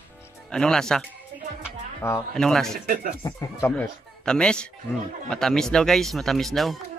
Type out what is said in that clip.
Anong lasa? Anong lasa? Tamis. Tamis? Matamis daw guys, matamis daw.